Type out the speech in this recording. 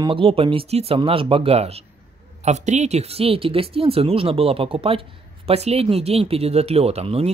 могло поместиться в наш багаж. А в-третьих, все эти гостинцы нужно было покупать в последний день перед отлетом, но не